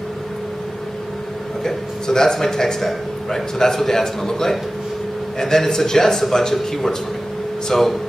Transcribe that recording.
Okay, so that's my text ad, right? So that's what the ad's going to look like. And then it suggests a bunch of keywords for me. So